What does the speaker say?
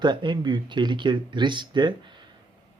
En büyük tehlike, risk de.